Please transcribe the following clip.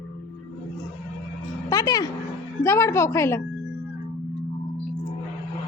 तात्या, जा वडापाव खायला.